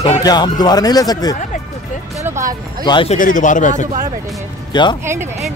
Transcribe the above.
तो क्या हम दोबारा नहीं ले सकते? चलो बाद में। तो आयशा कह रही दोबारा बैठ सकते। दोबारा बैठेंगे। क्या? एंड में।